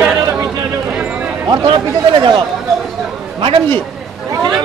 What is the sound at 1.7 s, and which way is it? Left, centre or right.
Speech, right.